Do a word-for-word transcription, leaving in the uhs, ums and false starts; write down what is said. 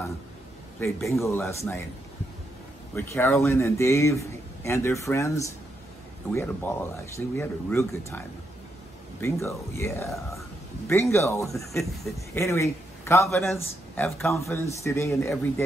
Played bingo last night with Carolyn and Dave and their friends. And we had a ball, actually. We had a real good time. Bingo, yeah. Bingo. Anyway, confidence. Have confidence today and every day.